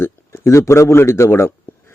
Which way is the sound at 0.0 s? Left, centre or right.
Left.